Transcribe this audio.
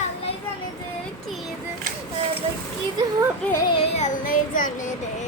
আল্লাহ জানে যে কি যে হবে, আল্লাহ জানে রে।